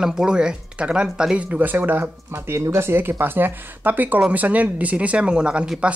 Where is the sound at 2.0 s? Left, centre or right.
Right; by 5.7 s centre.